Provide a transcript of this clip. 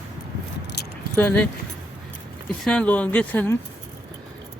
Şöyle içine doğru geçelim.